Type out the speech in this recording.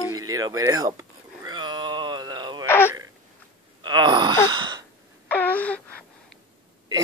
Give you a little bit of help. Roll over. Oh.